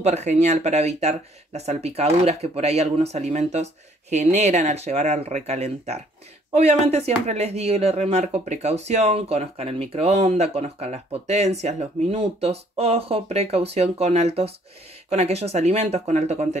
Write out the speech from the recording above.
Genial para evitar las salpicaduras que por ahí algunos alimentos generan al llevar al recalentar. Obviamente siempre les digo y les remarco precaución, conozcan el microondas, conozcan las potencias, los minutos, ojo, precaución con aquellos alimentos con alto contenido.